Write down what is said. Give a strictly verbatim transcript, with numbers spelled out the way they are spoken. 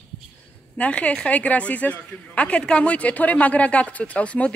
ნახე ეხა ეგ რას იზას. აქეთ გამოიწვიე, თორე მაგრა გაგწუწავს. მოდი.